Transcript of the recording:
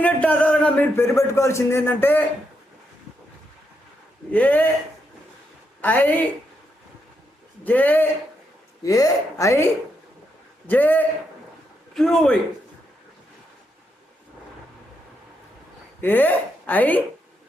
ఆధారంగా మీరు పేరు పెట్టుకోవాల్సింది ఏంటంటే AIJ AIJQY AI.